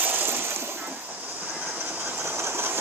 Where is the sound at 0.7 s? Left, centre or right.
Right.